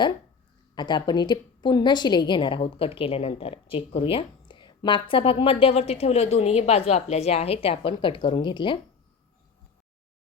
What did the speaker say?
आता आपण इथे पुन्हा शिलाई घेणार आहोत. कट केल्यानंतर चेक करूया. मागचा भाग मध्यावरती ठेवलं, दोन्ही बाजू आपल्या ज्या आहेत त्या आपण कट करून घेतल्या.